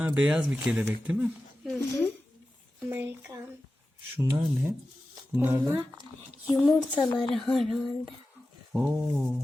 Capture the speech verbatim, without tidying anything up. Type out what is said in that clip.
Beyaz bir kelebek değil mi? Hı hı. Amerikan. Şunlar ne? Bunlar da. Onlar yumurtaları herhalde. Oo.